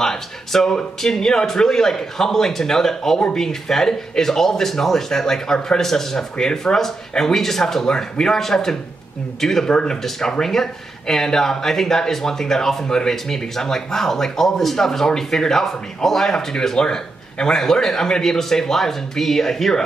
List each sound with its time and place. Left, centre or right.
0.0 s a sound: centre
0.7 s speech: centre
9.7 s speech: left
10.4 s speech: centre